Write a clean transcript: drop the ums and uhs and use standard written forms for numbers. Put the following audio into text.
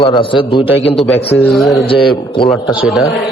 আছে, দুইটাই কিন্তু ব্যাকসেজের যে কোলারটা সেটা।